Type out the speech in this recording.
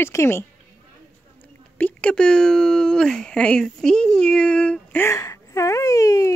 Where's Kimmy? Peekaboo! I see you. Hi.